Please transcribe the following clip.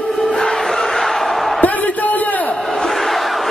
Per l'Italia!